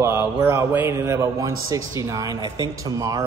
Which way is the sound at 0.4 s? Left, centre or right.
Centre.